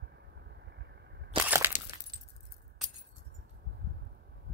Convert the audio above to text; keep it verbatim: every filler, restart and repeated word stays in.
(no speech)